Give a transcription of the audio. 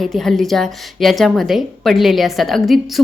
ती हल्लीच्या याच्यामध्ये पडलेली असतात. अगदी.